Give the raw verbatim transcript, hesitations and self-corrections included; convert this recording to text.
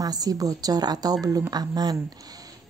Masih bocor atau belum aman.